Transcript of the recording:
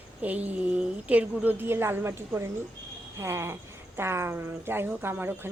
এই ইটের গুঁড়ো দিয়ে লাল মাটি করে নিই। হ্যাঁ, তা যাই হোক, আমার ওখানে।